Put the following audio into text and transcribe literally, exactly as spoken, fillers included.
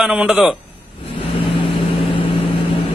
ఉండదు.